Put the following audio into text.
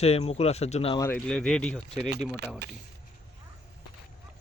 মুকুল আসার জন্য আমার এগুলো রেডি হচ্ছে, রেডি মোটামুটি।